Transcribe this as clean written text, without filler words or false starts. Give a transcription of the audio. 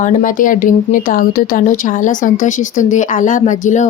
భానుమతి ఆ డ్రింక్ ని తాగుతూ తను చాలా సంతోషిస్తుంది. అలా మధ్యలో.